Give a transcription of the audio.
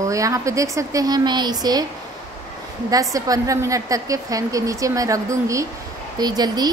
तो यहाँ पे देख सकते हैं मैं इसे 10 से 15 मिनट तक के फैन के नीचे मैं रख दूँगी, तो ये जल्दी।